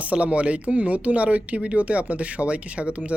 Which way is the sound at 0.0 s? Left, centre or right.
Right.